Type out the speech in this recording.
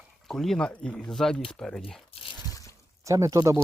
Коліна і ззаді, і спереді. Ця метода була.